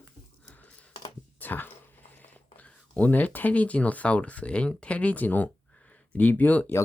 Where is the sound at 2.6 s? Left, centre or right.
Left.